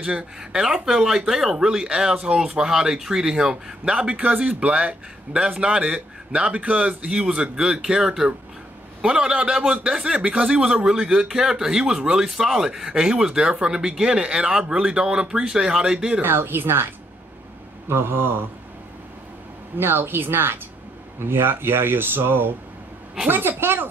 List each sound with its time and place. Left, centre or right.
0.0 s a man's voice: right
0.4 s speech: centre
2.4 s a man's voice: centre
15.4 s speech: centre
16.2 s speech: right
19.8 s a woman's voice: right